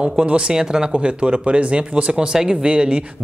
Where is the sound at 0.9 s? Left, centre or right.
Right.